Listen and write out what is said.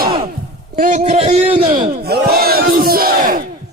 Україна! Понад усе!